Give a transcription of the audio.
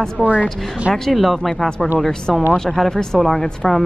Passport. I actually love my passport holder so much. I've had it for so long. It's from